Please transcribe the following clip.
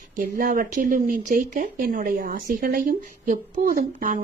எல்லாவற்றிலும் நீ ஜெயிக்க என்னுடைய ஆசைகளையும் எப்போதும் நான்.